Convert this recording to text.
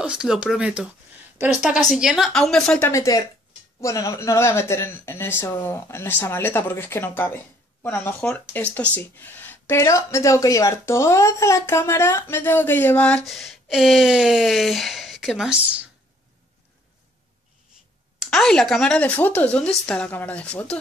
Os lo prometo. Pero está casi llena. Aún me falta meter... Bueno, no lo voy a meter en esa maleta porque es que no cabe. Bueno, a lo mejor esto sí. Pero me tengo que llevar toda la cámara. Me tengo que llevar... ¿Qué más? ¡Ay, la cámara de fotos! ¿Dónde está la cámara de fotos?